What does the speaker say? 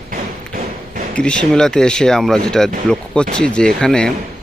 কৃষি মেলাতে এসে আমরা যেটা লক্ষ্য করছি যে এখানে